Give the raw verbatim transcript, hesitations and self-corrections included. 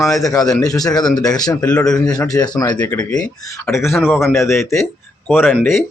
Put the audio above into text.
అయితే కాదండి. చూసారు కదా, ఎంత డెకరేషన్, పెళ్ళిలో డెకరేషన్ చేసినట్టు చేస్తున్నారు అయితే ఇక్కడికి. ఆ డెకరేషన్ అనుకోకండి, అది అయితే కూర అండి.